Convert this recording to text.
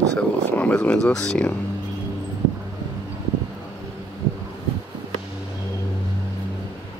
Célula vou filmar mais ou menos assim, ó.